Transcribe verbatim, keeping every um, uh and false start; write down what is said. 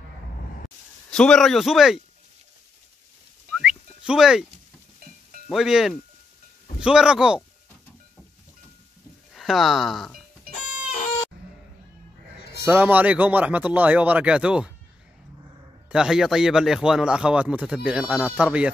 Sube, Rayo, sube. Sube. Muy bien. Sube, Rocco. ها. السلام عليكم ورحمة الله وبركاته. تحية طيبة للإخوان والأخوات متتبعين قناة تربية.